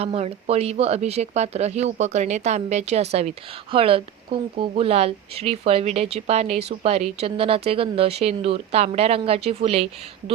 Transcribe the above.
धामण, पळी व अभिषेक पात्र ही उपकरणे तांब्याची असावीत. हळद, कुंकू, गुलाल, श्रीफळ, विड्याची पाने, सुपारी, चंदनाचे गंध, शेंदूर, तांबड्या रंगाची फुले.